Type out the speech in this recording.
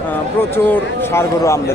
প্রচুর ষাঁড় গরু আমদানি।